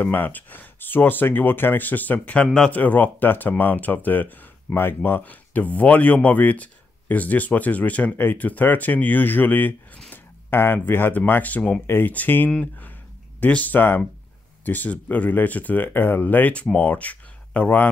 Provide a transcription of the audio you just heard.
Amount. Svartsengi volcanic system cannot erupt that amount of the magma. The volume of it is this what is written, 8 to 13 usually, and we had the maximum 18. This time, this is related to the late March, around